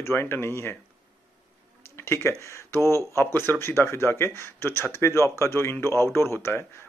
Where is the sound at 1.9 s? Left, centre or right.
Left.